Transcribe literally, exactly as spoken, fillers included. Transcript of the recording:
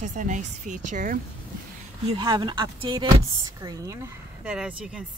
Is a nice feature. You have an updated screen that, as you can